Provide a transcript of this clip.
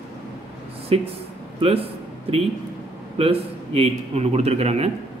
6 + 3 + 8 ஒன்று கொடுத்துருக்குறாங்க.